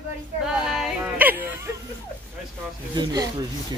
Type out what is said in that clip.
Bye. Nice costume. Doing this for YouTube.